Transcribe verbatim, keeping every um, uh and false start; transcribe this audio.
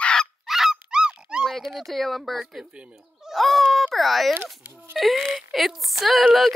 Wagging the tail and barking. Female. Oh, Brian. It's a little